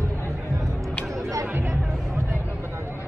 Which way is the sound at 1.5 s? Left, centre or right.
Right.